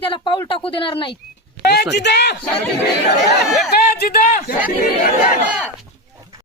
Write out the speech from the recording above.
त्याला पाऊल टाकू देणार नाही. जिद्दा! जिद्दा!